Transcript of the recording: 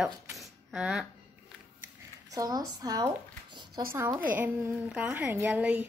Đó. Số 6. Số 6 thì em có hàng Yali.